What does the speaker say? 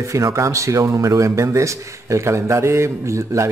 Finocamp siga un número 1 en vendes, el calendari, la